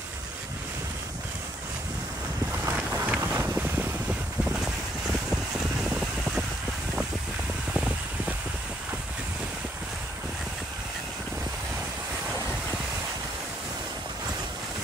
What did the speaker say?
(no speech)